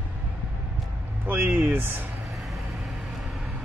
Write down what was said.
Please.